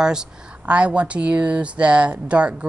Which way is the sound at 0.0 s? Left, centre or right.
Centre.